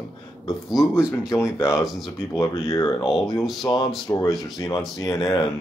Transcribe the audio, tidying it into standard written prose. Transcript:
The flu has been killing thousands of people every year, and all those sob stories you're seeing on CNN.